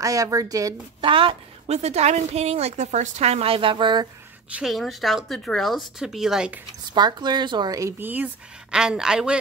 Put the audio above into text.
I ever did that with a diamond painting, like the first time I've ever changed out the drills to be like sparklers or ABs, and I